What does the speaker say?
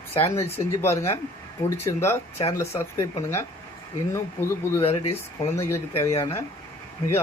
Sandwich செஞ்சு பாருங்கள். பிடிச்சிருந்தா சேனலை சப்ஸ்கிரைப் பண்ணுங்கள். இன்னும் புது புது வெரைட்டிஸ் குழந்தைங்களுக்கு தேவையான மிக.